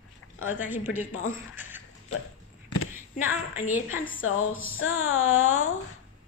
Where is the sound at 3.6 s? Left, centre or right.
Centre.